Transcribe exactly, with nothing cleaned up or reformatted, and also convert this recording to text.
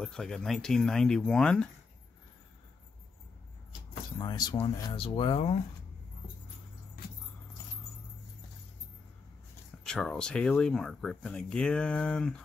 Looks like a nineteen ninety-one. It's a nice one as well. Charles Haley, Mark Rypien again.